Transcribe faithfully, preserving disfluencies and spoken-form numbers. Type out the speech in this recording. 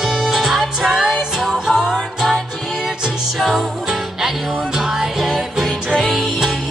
I try so hard, my dear, to show that you're my every dream.